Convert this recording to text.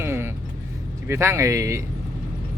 สิไปทางไอ้